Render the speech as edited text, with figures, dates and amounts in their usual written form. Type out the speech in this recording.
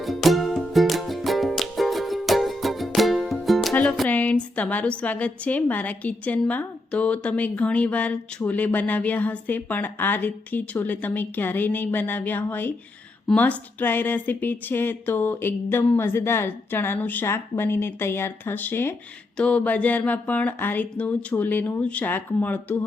Hello friends, તમારું સ્વાગત છે મારા કિચનમાં. તો તમે ઘણીવાર છોલે બનાવ્યા હશે, પણ આ રીતથી છોલે તમે ક્યારેય નહીં બનાવ્યા હોય. Must try recipe છે. તો એકદમ મજેદાર ચણાનું શાક બનીને તૈયાર થશે. તો બજારમાં પણ આ રીતનું છોલેનું શાક મળતું.